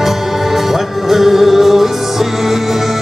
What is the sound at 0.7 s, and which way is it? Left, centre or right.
Music, centre.